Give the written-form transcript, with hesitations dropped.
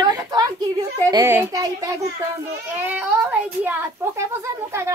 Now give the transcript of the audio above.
Hoje eu tô aqui, viu? Teve gente aí perguntando, ô Lady Arte, por que você nunca